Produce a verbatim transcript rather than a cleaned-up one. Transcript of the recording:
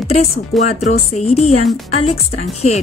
Tres o cuatro se irían al extranjero.